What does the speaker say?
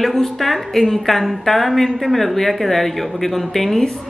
Le gustan, encantadamente me las voy a quedar yo, porque con tenis.